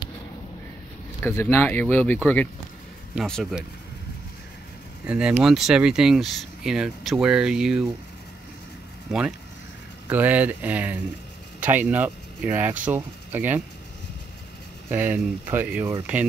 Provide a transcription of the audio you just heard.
Because if not, your wheel will be crooked. Not so good. And then once everything's, you know, to where you want it, go ahead and tighten up your axle again. Then put your pin.